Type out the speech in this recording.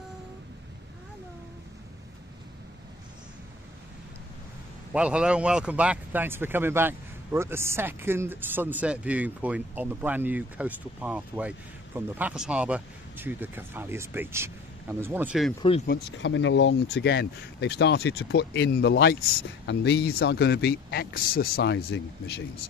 Well, hello and welcome back. Thanks for coming back. We're at the second sunset viewing point on the brand new coastal pathway from the Paphos Harbour to the Kefalias Beach. And there's one or two improvements coming along again. They've started to put in the lights, and these are going to be exercising machines.